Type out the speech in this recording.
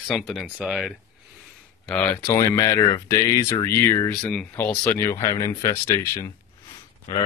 Something inside. It's only a matter of days or years, and all of a sudden you'll have an infestation. All